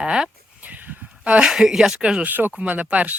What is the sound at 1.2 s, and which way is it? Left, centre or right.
Speech, right.